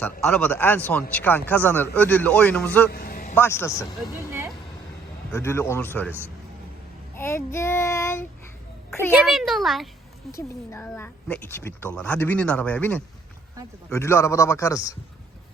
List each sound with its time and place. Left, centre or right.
0.0 s a woman's voice: centre
2.9 s a sound: left
3.3 s child singing: centre
4.3 s vehicle: centre
5.3 s child singing: centre
7.2 s child singing: centre
8.9 s a child's voice: centre
13.9 s child singing: centre